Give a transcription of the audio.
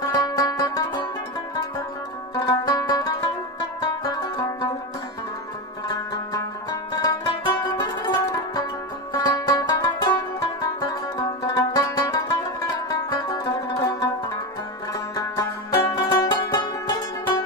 (no speech)